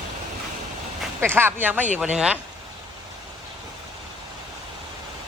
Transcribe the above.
ไปคาบอิหยังมาอีกบ่เนี่ยฮะ